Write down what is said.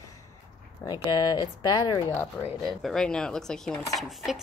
Like, it's battery operated. But right now it looks like he wants to fix